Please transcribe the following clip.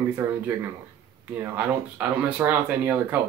Be throwing a jig no more. You know, I don't mess around with any other color.